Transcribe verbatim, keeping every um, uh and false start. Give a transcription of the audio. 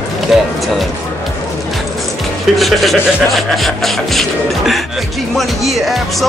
That time. G Money, yeah, absolutely.